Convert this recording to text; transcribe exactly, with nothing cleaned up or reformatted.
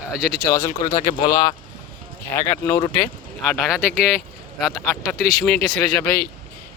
যেটি চলাচল করে থাকে ভোলা খেয়াঘাট নৌ রুটে। আর ঢাকা থেকে রাত আটটা তিরিশ মিনিটে ছেড়ে যাবে।